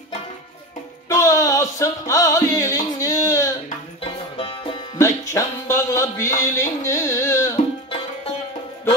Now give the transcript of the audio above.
Duasın al elini, mekan bağla bilini.